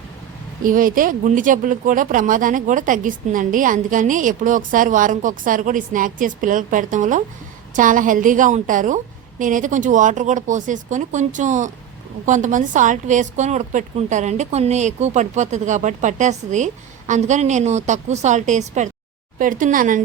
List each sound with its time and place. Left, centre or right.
0.6 s speech: right